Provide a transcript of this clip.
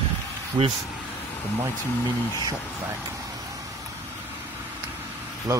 With the mighty mini shop vac. Low.